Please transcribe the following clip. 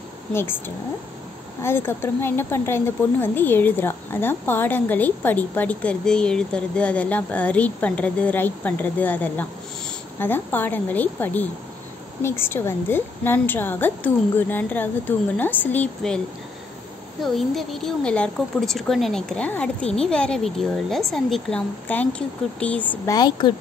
Next அதுக்கப்புறமா என்ன பண்ணுறா இந்த பொண்ணு வந்து எழுதுறா. அதான் பாடங்களை படி, படிக்கிறது, எழுதுறது, அதெல்லாம் ரீட் பண்ணுறது, ரைட் பண்ணுறது, அதெல்லாம் அதான் பாடங்களை படி. நெக்ஸ்ட்டு வந்து நன்றாக தூங்கு. நன்றாக தூங்குனா sleep well. So இந்த வீடியோ உங்கள் எல்லாருக்கும் பிடிச்சிருக்கும்னு நினைக்கிறேன். அடுத்து இனி வேறு வீடியோவில் சந்திக்கலாம். Thank you குட்டீஸ், பாய் குட்டீஸ்.